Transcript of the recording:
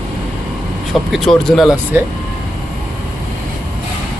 সব কিছু অরিজিনাল আছে।